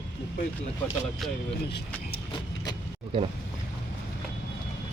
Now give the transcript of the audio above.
31,05,000. ఓకేనా?